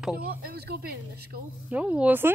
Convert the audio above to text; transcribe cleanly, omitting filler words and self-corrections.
You know what? It was good being in this school. No, it wasn't.